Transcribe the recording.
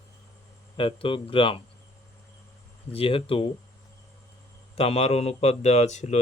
এত গ্রাম। যেহেতু তামার অনুপাত দেওয়া ছিল।